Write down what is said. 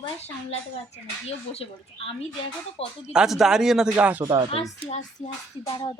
সামলাতে পারছে না, গিয়ে বসে পড়েছে। আমি দেখো তো কত কিছু। আচ্ছা, দাঁড়িয়ে না থেকে আসো তাড়াতাড়ি। আসছি আসছি আসছি, দাঁড়াও।